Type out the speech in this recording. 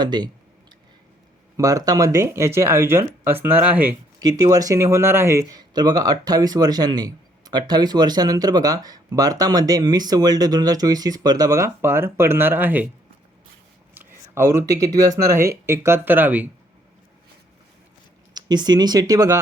भारतामध्ये याचे आयोजन असणार आहे. किती वर्षांनी होणार आहे? तर बघा, 28 वर्षांनी. 28 वर्षानंतर बघा भारतामध्ये मिस वर्ल्ड 2024 ही स्पर्धा बघा पार पडणार आहे. आवृत्ती कितवी असणार आहे? 71वी. ही सिनी शेट्टी बघा.